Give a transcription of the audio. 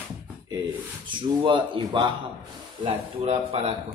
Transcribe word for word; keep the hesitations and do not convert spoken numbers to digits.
eh, suba y baja la altura para